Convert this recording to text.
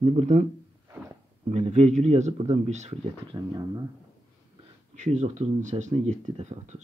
İndi buradan belə vergülü yazıb buradan 1 0 gətirirəm yanına. 230-un içərisində 7 dəfə 30.